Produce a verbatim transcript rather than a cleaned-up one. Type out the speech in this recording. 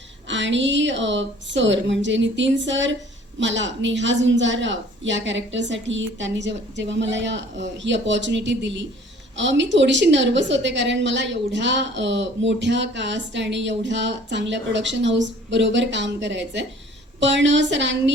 आणि सर म्हणजे नितीन सर मला नेहा झुंजारराव या कॅरेक्टरसाठी त्यांनी जेव्हा जेव्हा मला या अ, ही अपॉर्च्युनिटी दिली, अ, मी थोडीशी नर्वस होते, कारण मला एवढ्या अ, मोठ्या कास्ट आणि एवढ्या चांगल्या प्रोडक्शन हाऊस बरोबर काम करायचं आहे. पण अ, सरांनी.